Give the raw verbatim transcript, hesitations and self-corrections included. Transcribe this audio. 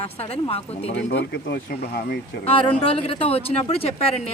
చేస్తాడని మాకు తెలియదు. రెండు రోజుల క్రితం వచ్చినప్పుడు హామీ ఇచ్చారు. ఆ రెండు రోజుల క్రితం వచ్చినప్పుడు చెప్పారండి.